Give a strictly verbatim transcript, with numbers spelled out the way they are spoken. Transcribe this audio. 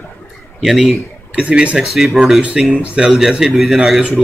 यानी किसी भी sex reproducing cell जैसे डिवीजन आगे शुरू।